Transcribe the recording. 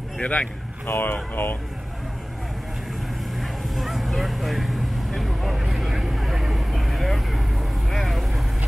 Det är regn. Ja.